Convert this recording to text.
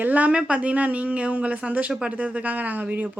எல்லாமே பார்த்தீங்கன்னா நீங்கள் உங்களை சந்தோஷப்படுத்துறதுக்காக நாங்கள் வீடியோ.